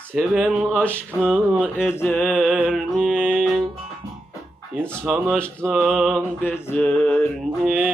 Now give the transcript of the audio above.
Seven aşkı ezer mi? İnsan aşktan bezer mi?